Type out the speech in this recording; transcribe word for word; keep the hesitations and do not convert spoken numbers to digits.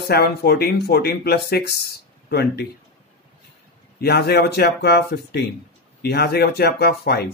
Seven fourteen, fourteen plus six twenty, यहां से बच्चे आपका फिफ्टीन, यहां से बच्चे आपका फाइव।